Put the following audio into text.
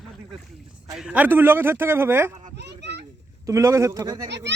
আরে তুমি লগে ধরতে থাকো এভাবে, তুমি লগে ধরতে থাকো।